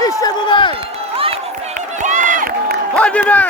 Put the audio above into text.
İşte bu be. Hadi be.